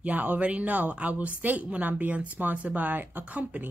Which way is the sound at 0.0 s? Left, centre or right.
Right.